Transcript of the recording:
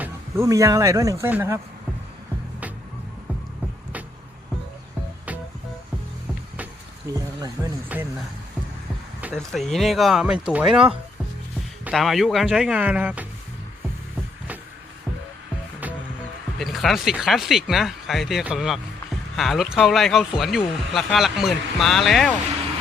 รู้มียางอะไหล่ด้วยหนึ่งเส้นนะครับ มียางอะไหล่ด้วยหนึ่งเส้นนะ แต่สีนี่ก็ไม่สวยเนาะ ตามอายุการใช้งานนะครับ เป็นคลาสสิกคลาสสิกนะ ใครที่กำลังหารถเข้าไร่เข้าสวนอยู่ราคาหลักหมื่นมาแล้ว